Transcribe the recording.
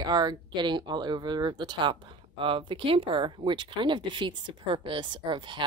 Are getting all over the top of the camper, which kind of defeats the purpose of